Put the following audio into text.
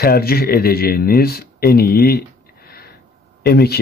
Tercih edeceğiniz en iyi M2.